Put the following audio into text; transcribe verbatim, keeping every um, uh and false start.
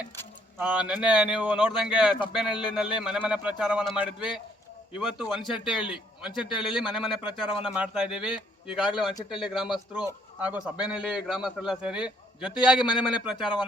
ಆ, ನಿನ್ನೆ ನೀವು ನೋಡ್ದಂಗೆ ಸಬ್ಬೇನಹಳ್ಳಿನಲ್ಲಿ ಮನೆ ಮನೆ ಪ್ರಚಾರವನ್ನ ಮಾಡಿದ್ವಿ. ಇವತ್ತು ವನಶೆಟ್ಟಿಹಳ್ಳಿ ವನಶೆಟ್ಟಿಹಳ್ಳಿಲಿ ಮನೆ ಮನೆ ಪ್ರಚಾರವನ್ನ ಮಾಡ್ತಾ ಇದ್ದೀವಿ. ಈಗಾಗಲೇ ವನಶೆಟ್ಟಿಹಳ್ಳಿ ಗ್ರಾಮಸ್ಥರು ಹಾಗೂ ಸಬ್ಬೇನಹಳ್ಳಿ ಗ್ರಾಮಸ್ಥರೆಲ್ಲ ಸೇರಿ ಜೊತೆಯಾಗಿ ಮನೆ ಮನೆ ಪ್ರಚಾರವನ್ನ.